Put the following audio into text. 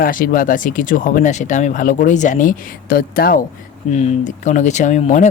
আশীর্বাদ আছে, কিছু হবে না, সেটা আমি ভালো করেই জানি। তো তাও কোনো কিছু আমি মনে।